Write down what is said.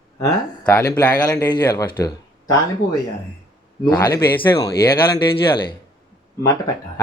ఆ? తాలింపులు వేగాలంటే ఏం చేయాలి ఫస్ట్? తాలింపు వేయాలి. తాలింపు వేసేయం, వేగాలంటే ఏం చేయాలి? మంట పెట్టాలి.